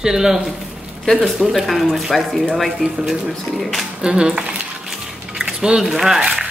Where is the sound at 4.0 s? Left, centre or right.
Right.